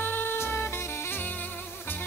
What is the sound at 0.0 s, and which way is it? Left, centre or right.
Music, left.